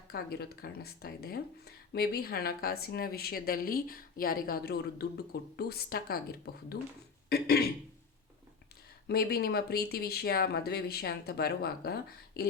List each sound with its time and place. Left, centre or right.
0.1 s speech: left
7.3 s a sound: left
9.0 s speech: left